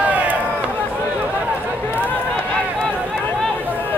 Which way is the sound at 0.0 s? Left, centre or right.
Right.